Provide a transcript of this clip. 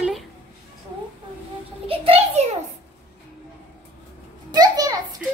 Three zeros. Two zeros.